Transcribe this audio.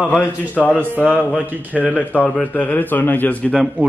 Վայ, ճիշտ է, հարուստ է, ուղղակի քերել եք տարբեր տեղերից, օրինակ ես գիտեմ ուր։